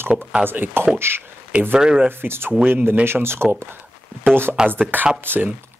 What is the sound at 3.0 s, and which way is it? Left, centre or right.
Speech, right.